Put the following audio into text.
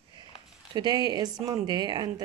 Today is Monday and